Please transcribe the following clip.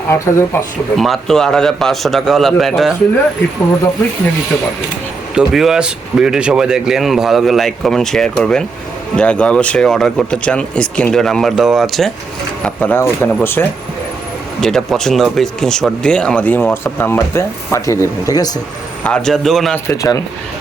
8500 টাকা। মাত্র 8500 টাকা হলে আপনার এটা হলে এই পণ্যটা আপনি কিনে নিতে পারবেন। তো ভিউয়ার্স, ভিডিওটি সবাই দেখলেন, ভালো করে like, comment, share করবেন। যারা ঘরে বসে অর্ডার করতে চান, স্ক্রিন দিয়ে নাম্বার দেওয়া আছে, আপনারা ওখানে বসে যেটা পছন্দ হবে স্ক্রিনশট দিয়ে আমাদের এই হোয়াটসঅ্যাপ নাম্বারতে পাঠিয়ে দেবেন, ঠিক আছে? আর যারা দোকানে আসতে চান।